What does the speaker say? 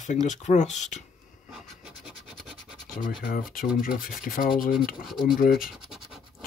Fingers crossed. So we have 250,000, 100,